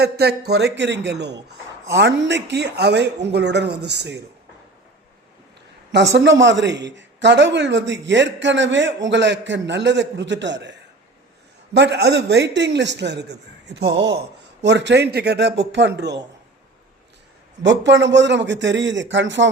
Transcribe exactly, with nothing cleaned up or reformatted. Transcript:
குறைக்கிறீங்களோ அன்னைக்கு அவை உங்களுடன் வந்து சேரும். நான் சொன்ன மாதிரி கடவுள் வந்து ஏற்கனவே உங்களுக்கு நல்லதை கொடுத்துட்டாரு. பட் அது வெயிட்டிங் லிஸ்டில் இருக்குது. இப்போது ஒரு ட்ரெயின் டிக்கெட்டை புக் பண்ணுறோம். புக் பண்ணும்போது நமக்கு தெரியுது கன்ஃபார்ம்.